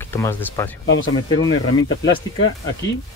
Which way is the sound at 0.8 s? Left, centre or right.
Left.